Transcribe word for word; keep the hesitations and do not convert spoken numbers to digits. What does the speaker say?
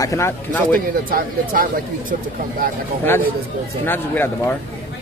I cannot. Can I wait? In the time, the time like you took to come back, like a whole day just built up. Can I just wait at the bar?